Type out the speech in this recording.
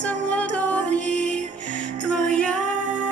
В ладони твоя.